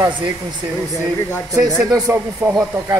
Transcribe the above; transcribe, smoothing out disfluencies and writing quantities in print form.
Prazer conhecer você. Obrigado. Você dançou algum forró tocado?